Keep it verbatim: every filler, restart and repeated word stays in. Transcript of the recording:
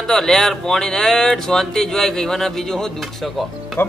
તો લેર પોણી ને શાંતિ જોઈ ગઈ, મને બીજું શું દુઃખ શકો.